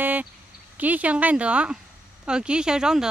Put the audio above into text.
Kib xyaw nqaij ntawd, kib xyaw zaub ntawd.